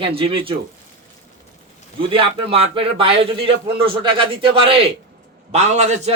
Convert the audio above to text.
Jimmy Choo যদি আপনার মার্কেটের বাইরে যদি এটা 1500 টাকা দিতে পারে, বাংলাদেশে।